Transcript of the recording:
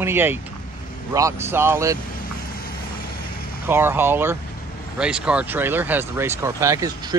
28 rock solid car hauler, race car trailer, has the race car package,